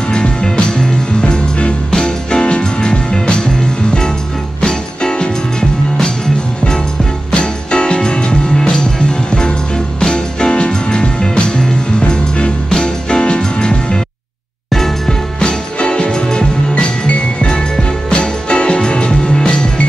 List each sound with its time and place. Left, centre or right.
0.1 s music: left
1.9 s music: left
7.3 s music: left
12.6 s music: left
15.4 s music: left
18.1 s music: left